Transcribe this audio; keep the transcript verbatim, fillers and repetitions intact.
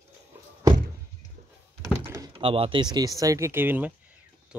अब आते हैं इसके इस साइड के केबिन में। तो।